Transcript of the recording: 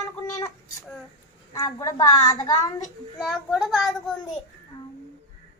అనుకున్నాను. నాకు కూడా బాధగా ఉంది. నాకు కూడా బాధగా ఉంది.